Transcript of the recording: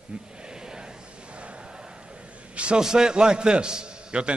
So say it like this. Joten